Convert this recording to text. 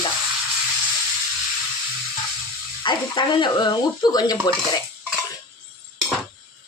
அதுக்கு தகுந்த உப்பு கொஞ்சம் போட்டுக்கிறேன்.